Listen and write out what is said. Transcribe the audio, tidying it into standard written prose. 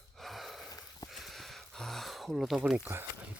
올라다 보니까.